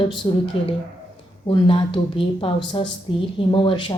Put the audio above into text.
सुरू केले. उन्हात उभी, पावसात स्थिर, हिमवर्षात.